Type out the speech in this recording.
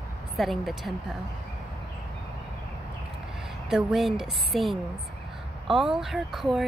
setting the tempo. The wind sings, all her core.